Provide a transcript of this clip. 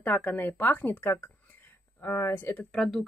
Так она и пахнет, как этот продукт.